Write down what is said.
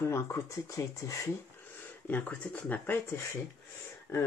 Un côté qui a été fait et un côté qui n'a pas été fait.